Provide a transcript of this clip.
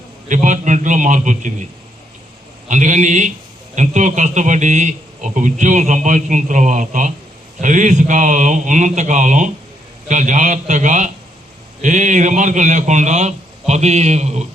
డిపార్ట్మెంట్లో మార్పు వచ్చింది. అందుకని ఎంతో కష్టపడి ఒక ఉద్యోగం సంపాదించుకున్న తర్వాత సర్వీస్ కాలం ఉన్నంతకాలం చాలా జాగ్రత్తగా ఏ రిమార్కులు లేకుండా పది.